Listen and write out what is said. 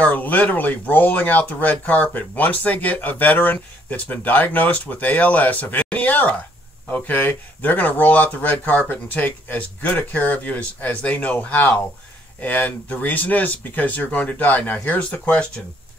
Are literally rolling out the red carpet. Once they get a veteran that's been diagnosed with ALS of any era, okay, they're going to roll out the red carpet and take as good a care of you as they know how. And the reason is because you're going to die. Now, here's the question.